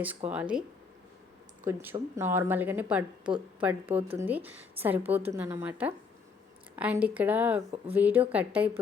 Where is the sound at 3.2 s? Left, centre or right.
Right.